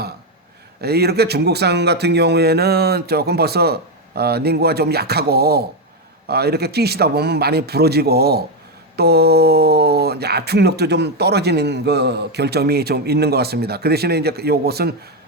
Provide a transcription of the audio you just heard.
이렇게 중국산 같은 경우에는 조금 벌써 닝구가 좀 약하고 이렇게 끼시다 보면 많이 부러지고 또 이제 압축력도 좀 떨어지는 그 결점이 좀 있는 것 같습니다. 그 대신에 이제 요것은